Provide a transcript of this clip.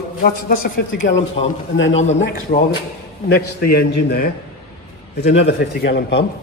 That's a 50-gallon pump, and then on the next row, next to the engine there, is another 50-gallon pump.